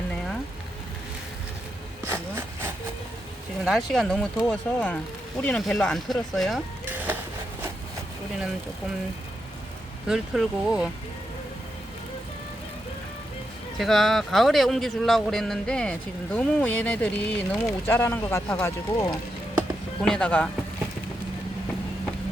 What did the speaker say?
네요. 지금 날씨가 너무 더워서 뿌리는 별로 안 틀었어요. 뿌리는 조금 덜 틀고, 제가 가을에 옮겨 주려고 그랬는데 지금 너무 얘네들이 너무 웃자라는 것 같아 가지고 분에다가.